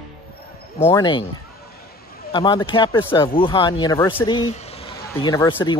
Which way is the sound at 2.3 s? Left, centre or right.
Centre.